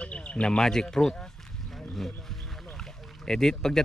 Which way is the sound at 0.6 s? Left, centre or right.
Centre.